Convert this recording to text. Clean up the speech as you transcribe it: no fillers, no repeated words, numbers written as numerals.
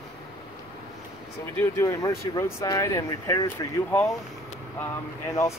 So we do emergency roadside and repairs for U-Haul, and also